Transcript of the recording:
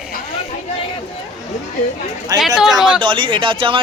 আর এটা হচ্ছে আমার ডলি, এটা হচ্ছে আমার।